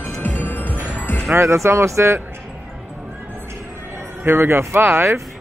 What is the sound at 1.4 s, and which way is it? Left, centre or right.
Speech, right.